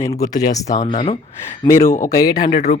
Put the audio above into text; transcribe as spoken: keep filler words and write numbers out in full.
నేను గుర్తు చేస్తా ఉన్నాను. మీరు ఒక ఎయిట్ హండ్రెడ్.